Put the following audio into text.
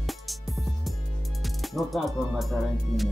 Ну как вам на карантине?